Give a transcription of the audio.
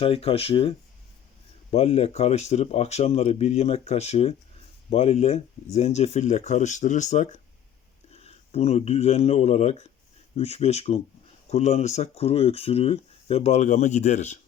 Çay kaşığı bal ile karıştırıp akşamları bir yemek kaşığı bal ile zencefille karıştırırsak, bunu düzenli olarak 3-5 gün kullanırsak kuru öksürüğü ve balgamı giderir.